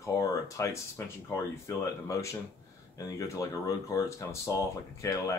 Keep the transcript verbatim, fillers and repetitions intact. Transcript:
Car or a tight suspension car, you feel that in motion. And then you go to like a road car, it's kind of soft, like a Cadillac.